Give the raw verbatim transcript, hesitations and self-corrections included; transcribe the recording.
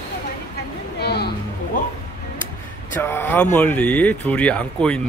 음, 저 멀리 둘이 안고 있는.